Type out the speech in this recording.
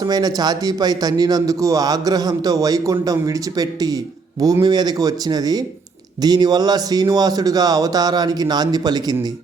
ఛాతీపై తన్నినందుకు ఆగ్రహంతో వైకుంఠం విడిచిపెట్టి భూమి మీదకి వచ్చినది. దీనివల్ల శ్రీనివాసుడిగా అవతారానికి నాంది పలికింది.